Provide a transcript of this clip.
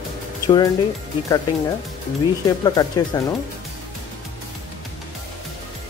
చూడండి, ఈ కటింగ్ వి షేప్లో కట్ చేశాను.